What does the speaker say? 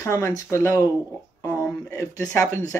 Comments below if this happens to